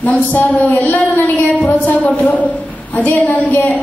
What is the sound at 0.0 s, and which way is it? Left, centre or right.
A woman's voice, left.